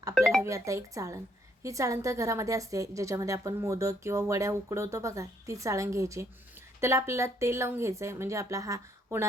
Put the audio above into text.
आपल्याला हवी आता एक चाळण. ही चाळण तर घरामध्ये असते, ज्याच्यामध्ये आपण मोदक किंवा वड्या उकडवतो बघा, ती चाळण घ्यायची. त्याला आपल्याला तेल लावून घ्यायचं आहे, म्हणजे आपला हा होणार.